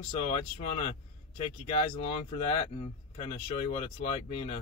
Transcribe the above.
So I just want to take you guys along for that and kind of show you what it's like being a